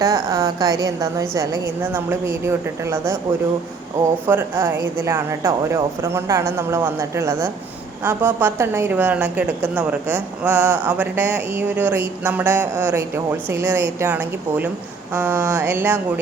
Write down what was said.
കാര്യം എന്താണെന്ന് വെച്ചാൽ, ഇന്ന് നമ്മൾ വീഡിയോ ഇട്ടിട്ടുള്ളത് ഒരു ഓഫർ ഇതിലാണ് കേട്ടോ. ഒരു ഓഫറും കൊണ്ടാണ് നമ്മൾ വന്നിട്ടുള്ളത്. അപ്പോൾ 10 എണ്ണം 20 എണ്ണമൊക്കെ എടുക്കുന്നവർക്ക് അവരുടെ ഈ ഒരു റേറ്റ്, നമ്മുടെ rate wholesale rate ആണെങ്കിൽ പോലും എല്ലാം കൂടി.